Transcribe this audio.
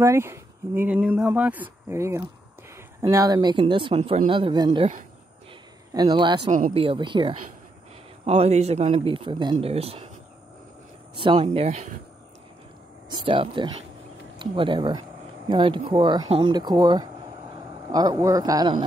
Buddy, you need a new mailbox? There you go. And now they're making this one for another vendor. And the last one will be over here. All of these are going to be for vendors selling their stuff, their whatever. Yard decor, home decor, artwork, I don't know.